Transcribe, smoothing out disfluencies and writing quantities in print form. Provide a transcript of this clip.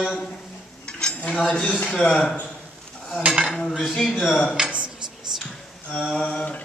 And I just received a